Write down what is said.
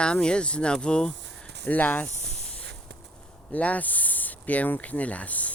Tam jest znowu las. Las, piękny las.